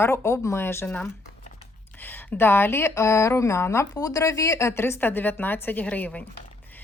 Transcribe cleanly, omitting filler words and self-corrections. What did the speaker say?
Обмежена. Далі румяна пудрові 319 гривень.